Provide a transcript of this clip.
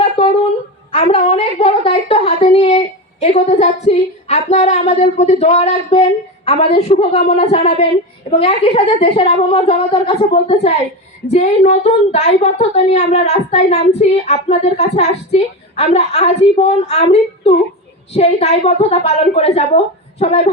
তরুণ, আমরা অনেক বড় দায়িত্ব হাতে নিয়ে এগোতে যাচ্ছি। আপনারা আমাদের প্রতি দোয়া রাখবেন, আমাদের শুভকামনা জানাবেন এবং একই সাথে দেশের আপামর জনতার কাছে বলতে চাই, যেই নতুন দায়বদ্ধতা নিয়ে আমরা রাস্তায় নামছি, আপনাদের কাছে আসছি, আমরা আজীবন আমৃত্যু সেই দায়বদ্ধতা পালন করে যাব। সবাই।